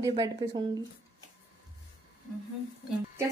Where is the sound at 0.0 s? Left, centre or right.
Centre.